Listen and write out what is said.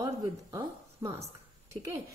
With a mask, ठीक है।